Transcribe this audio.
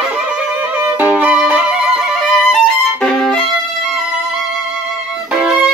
(no speech)